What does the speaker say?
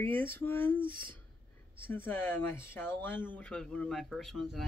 Previous ones, since my shell one, which was one of my first ones that I